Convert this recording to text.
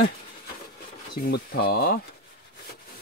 지금부터.